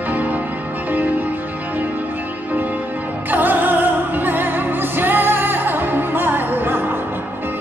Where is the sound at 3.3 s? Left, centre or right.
Right.